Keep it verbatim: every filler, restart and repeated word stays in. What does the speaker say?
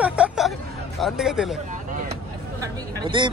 आणते का त्याला? मुदीप.